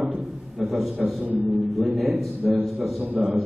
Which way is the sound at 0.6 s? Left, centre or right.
Centre.